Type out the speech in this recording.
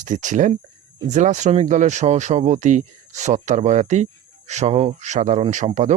উপস্থিত ছিলেন জেলা শ্রমিক দলের সহসভাপতি সত্তার বয়াতি, সহ সাধারণ সম্পাদক।